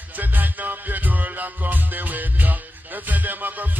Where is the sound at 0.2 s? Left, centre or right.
Right.